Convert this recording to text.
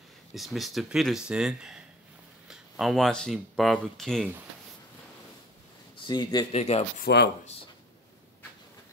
It's Mr. Peterson. I'm watching Barbara King. See, they got flowers.